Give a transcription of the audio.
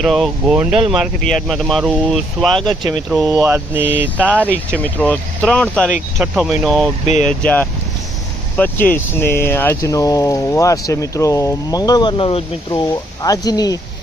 મિત્રો, ગોંડલ માર્કેટ યાર્ડમાં તમારું સ્વાગત છે. મિત્રો, આજની તારીખ છે મિત્રો 3 તારીખ, છઠ્ઠો મહિનો 2025ને આજનો વાર છે મિત્રો મંગળવારના રોજ. મિત્રો, આજની